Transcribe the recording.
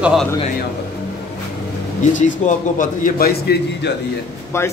हाथ लगाए यहाँ पर, ये चीज़ को आपको पता, ये 22 केजी जाली है। 22।